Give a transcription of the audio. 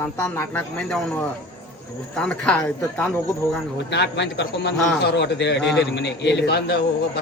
ಅಂತ ನಾಲ್ಕು ನಾಲ್ಕು ಮಂದಿ ಅವನು ತಂದು ಇದು ತಂದು ಹೋಗುದು ಹೋಗಂಗ ಹೋಗಿ. ನಾಲ್ಕು ಮಂದಿ ಕರ್ಕೊಂಬಂದು ಸರ್ ಒಟ್ಟು ಡೈಲಿ ಮನೆಗೆ ಇಲ್ಲಿ ಬಂದು ಹೋಗೋ.